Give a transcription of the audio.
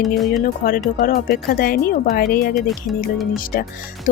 ওই জন্য ঘরে ঢোকারও অপেক্ষা দেয়নি, ও বাইরেই আগে দেখে নিল জিনিসটা। তো।